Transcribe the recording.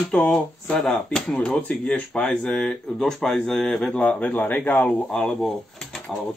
To sa dá pichnúť hoci kde špajze, do špajze, vedľa regálu alebo.